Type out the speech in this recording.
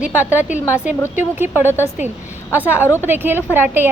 नदीपात्रातील मासे मृत्युमुखी पडत असतील, असा आरोप देखील फराटे.